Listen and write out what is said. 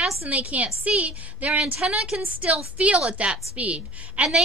And they can't see, their antenna can still feel at that speed. And they